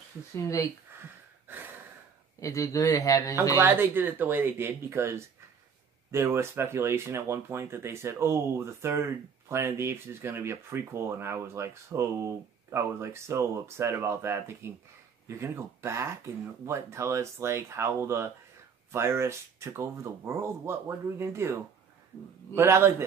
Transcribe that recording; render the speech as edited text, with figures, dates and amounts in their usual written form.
It seems like it's good to happen. I'm glad they did it the way they did, because there was speculation at one point that they said, oh, the third Planet of the Apes is going to be a prequel, and I was so upset about that, thinking, you're going to go back and what, tell us like how the virus took over the world? What are we going to do? But I like this.